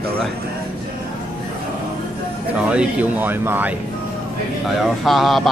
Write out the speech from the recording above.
度咧就可以叫外賣，嗱，有哈哈。